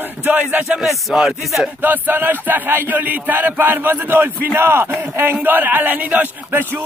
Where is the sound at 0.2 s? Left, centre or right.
Right.